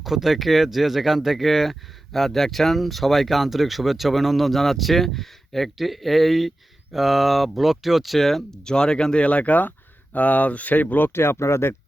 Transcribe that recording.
থেকে যে যেখান থেকে দেখছেন সবাইকে আন্তরিক শুভেচ্ছা অভিনন্দন জানাচ্ছি। এই ব্লকটি হচ্ছে জোয়ারিকান্দি এলাকা। সেই ব্লকটি আপনারা।